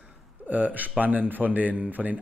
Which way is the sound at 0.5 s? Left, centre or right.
Right.